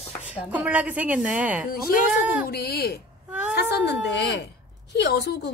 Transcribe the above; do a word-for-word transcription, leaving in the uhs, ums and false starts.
그다음에 콧물 나게 생겼네. 그 희어소금 우리 아. 샀었는데 희어소금.